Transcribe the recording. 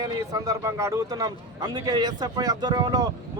ఈ సందర్భంగా అడుగుతున్నాం. అందుకే ఎస్ఎఫ్ఐ ఆధ్వర్యంలో.